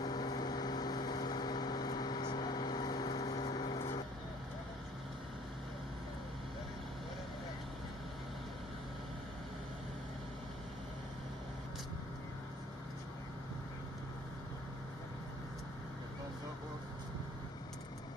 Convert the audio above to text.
(no speech)